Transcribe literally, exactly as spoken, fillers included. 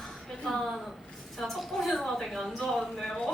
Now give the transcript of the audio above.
일단 제가 첫 공에서 되게 안 좋았네요.